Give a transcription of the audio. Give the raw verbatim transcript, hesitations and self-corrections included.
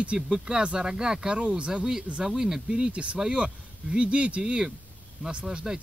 Быка за рога, корову за, вы, за вымя, берите свое, ведите и наслаждайтесь.